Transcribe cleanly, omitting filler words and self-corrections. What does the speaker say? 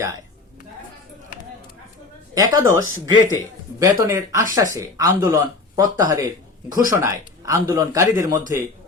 যায়। একাদশ গ্রেডে বেতনের আশ্বাসে আন্দোলন প্রত্যাহারের ঘোষণায় আন্দোলনকারীদের মধ্যে।